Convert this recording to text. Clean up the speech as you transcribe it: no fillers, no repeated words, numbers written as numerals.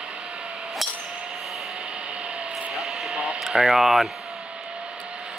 Hang on.